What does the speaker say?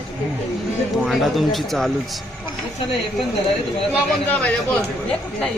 तोंडा तुमची चालूच. तुला कोणता पाहिजे बोल.